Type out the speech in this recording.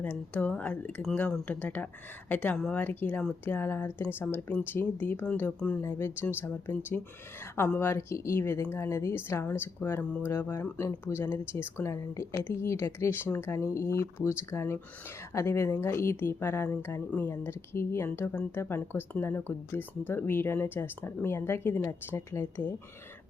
ఎంతో అధికంగా ఉంటుందట. అయితే అమ్మవారికి ఇలా ముత్యాల హారతిని సమర్పించి దీపం ధూపం నైవేద్యం సమర్పించి అమ్మవారికి ఈ విధంగా అనేది శ్రావణ శుక్రవారం మూడో వారం నేను పూజ అనేది చేసుకున్నానండి. అయితే ఈ డెకరేషన్ కానీ ఈ పూజ కానీ అదేవిధంగా ఈ దీపారాధన కానీ మీ అందరికీ ఎంతో కొంత పనికొస్తుందని ఒక ఉద్దేశంతో వీడియో అనేది చేస్తున్నాను. మీ అందరికీ ఇది నచ్చినట్లయితే.